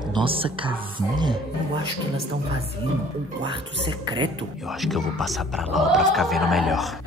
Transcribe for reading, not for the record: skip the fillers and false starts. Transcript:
Nossa casinha? Eu acho que elas estão fazendo um quarto secreto. Eu acho que eu vou passar pra lá, ó, pra ficar vendo melhor.